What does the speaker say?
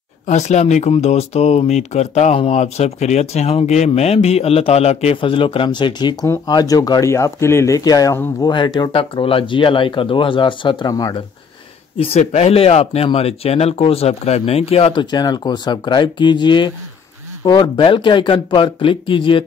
अस्सलाम वालेकुम दोस्तों, उम्मीद करता हूँ आप सब खैरियत से होंगे। मैं भी अल्लाह ताला के फजल करम से ठीक हूँ। आज जो गाड़ी आपके लिए लेके आया हूँ वो है टोयोटा कोरोला GLI का 2017 मॉडल। इससे पहले आपने हमारे चैनल को सब्सक्राइब नहीं किया तो चैनल को सब्सक्राइब कीजिए और बेल के आइकन पर क्लिक कीजिए।